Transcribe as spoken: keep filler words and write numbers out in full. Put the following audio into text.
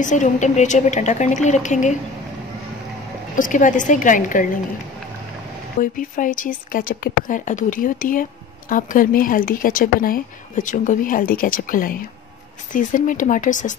इसे room temperature पर ठंडा करने के लिए रखेंगे। उसके बाद इसे ग्राइंड कर लेंगे। कोई भी फ्राई चीज़ केचप के बगैर अधूरी होती है। आप घर में हेल्दी केचप बनाएं, बच्चों को भी हेल्दी केचप खिलाएं। सीज़न में टमाटर सस्ते।